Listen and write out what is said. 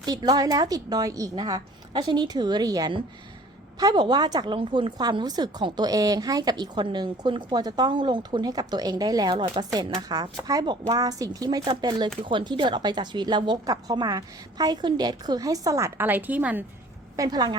ติดดอยแล้วติดดอยอีกนะคะราชินีถือเหรียญ ไพ่บอกว่าจากลงทุนความรู้สึกของตัวเองให้กับอีกคนนึง คุณควรจะต้องลงทุนให้กับตัวเองได้แล้ว100%นะคะไพ่บอกว่าสิ่งที่ไม่จำเป็นเลยคือคนที่เดินออกไปจากชีวิตแล้ววกกลับเข้ามาไพ่ขึ้น Death คือให้สลัดอะไรที่มันเป็นพลังงาน